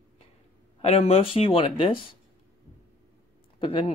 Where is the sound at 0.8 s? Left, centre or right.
Left.